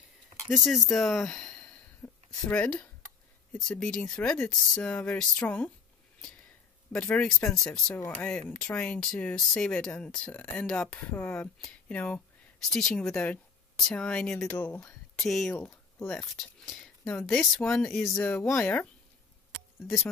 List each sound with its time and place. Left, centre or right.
0.7 s speech: centre
2.0 s a sound: left
2.4 s speech: left
6.9 s speech: centre
7.9 s speech: left
12.6 s speech: centre
14.6 s speech: left
15.1 s speech: centre
17.0 s speech: left
17.3 s speech: centre